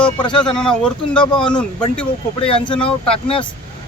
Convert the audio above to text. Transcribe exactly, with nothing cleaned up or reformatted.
प्रशासनानं वरतून दबाव आणून बंटी भाऊ खोपडे यांचं नाव टाकण्यास.